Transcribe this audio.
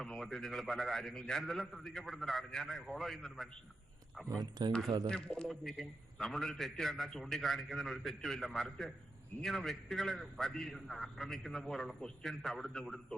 സമൂഹത്തിൽ നിങ്ങൾ പല കാര്യങ്ങളും, ഞാനിതെല്ലാം ശ്രദ്ധിക്കപ്പെടുന്ന ഒരാളാണ്. ഞാൻ ഫോളോ ചെയ്യുന്ന ഒരു മനുഷ്യനാണ്. അപ്പം Thank you, Father. Follow ചെയ്യും. നമ്മളൊരു തെറ്റ് കണ്ടാൽ ചൂണ്ടിക്കാണിക്കുന്നതിന് ഒരു തെറ്റുമില്ല. മറിച്ച് ഇങ്ങനെ വ്യക്തികളെ പതിയിരുന്ന് ആക്രമിക്കുന്ന പോലുള്ള ക്വസ്റ്റ്യൻസ് അവിടുന്ന് ഇവിടുന്ന്.